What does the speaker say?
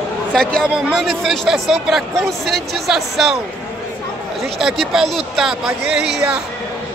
Isso aqui é uma manifestação para conscientização. A gente está aqui para lutar, para guerrear.